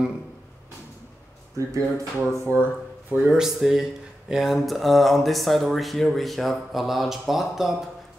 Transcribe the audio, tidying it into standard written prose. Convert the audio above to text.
Prepared for your stay. And on this side over here we have a large bathtub.